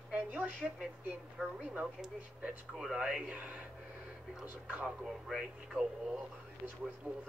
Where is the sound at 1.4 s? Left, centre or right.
Centre.